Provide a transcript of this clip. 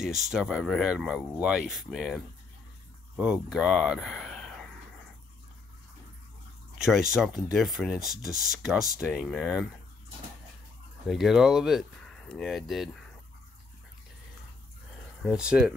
Stuff I ever had in my life, man. Oh, God. Try something different. It's disgusting, man. Did I get all of it? Yeah, I did. That's it.